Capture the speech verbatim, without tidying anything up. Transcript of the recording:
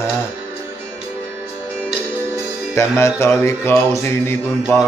Tämä talvikausi niin kuin.